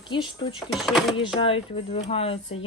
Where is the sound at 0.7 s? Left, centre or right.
Centre.